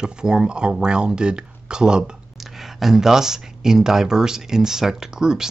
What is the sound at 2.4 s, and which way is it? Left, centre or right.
Speech, centre.